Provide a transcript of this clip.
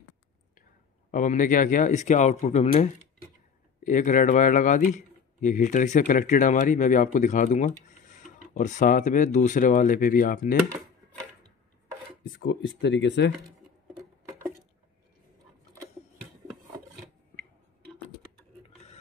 अब हमने क्या किया, इसके आउटपुट में हमने एक रेड वायर लगा दी, ये हीटर से कनेक्टेड है हमारी, मैं भी आपको दिखा दूंगा। और साथ में दूसरे वाले पे भी आपने इसको इस तरीके से।